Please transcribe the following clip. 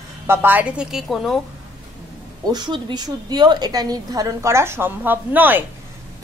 বা বাইরে থেকে কোনো ওষুধ বিষুধ দিয়েও এটা নির্ধারণ করা সম্ভব নয়।